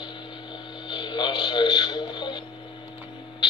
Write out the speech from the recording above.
Marcel Schuch.